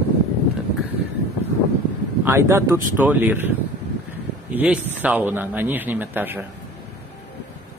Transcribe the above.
Так. Айда тут 100 лир. Есть сауна на нижнем этаже.